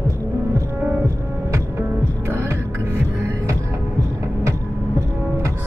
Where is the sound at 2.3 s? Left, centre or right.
Right.